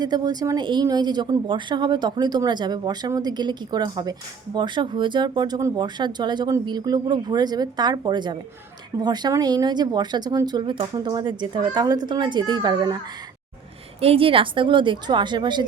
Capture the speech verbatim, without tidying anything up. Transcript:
যেতে বলছি মানে এই নয় যে যখন বর্ষা হবে তখনই তোমরা যাবে, বর্ষার মধ্যে গেলে কি করে হবে? বর্ষা হয়ে যাওয়ার পর যখন বর্ষার জলে যখন বিলগুলো পুরো ভরে যাবে তারপরে যাবে। বর্ষা মানে এই নয় যে বর্ষা যখন চলবে তখন তোমাদের যেতে হবে, তাহলে তো তোমরা যেতেই পারবে না। এই যে রাস্তাগুলো দেখছো আশেপাশে।